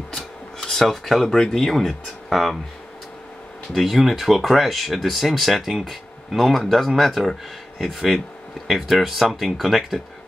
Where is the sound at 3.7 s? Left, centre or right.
Centre.